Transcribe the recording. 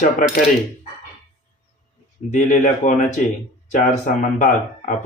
अशा प्रकारे दिलेल्या कोनाचे चार समान भाग आपण.